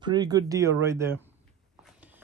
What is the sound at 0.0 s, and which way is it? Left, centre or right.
Speech, centre.